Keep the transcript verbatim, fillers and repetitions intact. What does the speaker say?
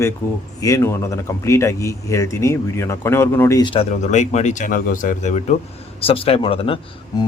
ಬೇಕು ಏನು ಅನ್ನೋದನ್ನು ಕಂಪ್ಲೀಟಾಗಿ ಹೇಳ್ತೀನಿ. ವಿಡಿಯೋನ ಕೊನೆವರೆಗೂ ನೋಡಿ. ಇಷ್ಟ ಆದರೆ ಒಂದು ಲೈಕ್ ಮಾಡಿ, ಚಾನಲ್ಗೆ ಹೊಸ ದಯವಿಟ್ಟು ಸಬ್ಸ್ಕ್ರೈಬ್ ಮಾಡೋದನ್ನು.